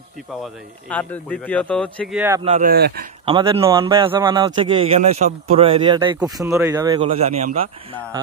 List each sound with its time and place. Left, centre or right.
0.4 s a man's voice: centre
2.4 s speech: right
3.3 s speech: centre